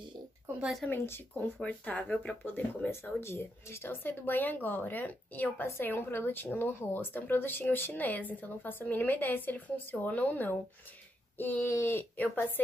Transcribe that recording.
Completamente confortável pra poder começar o dia. Então eu saí do banho agora e eu passei um produtinho no rosto, é um produtinho chinês, então não faço a mínima ideia se ele funciona ou não. E eu passei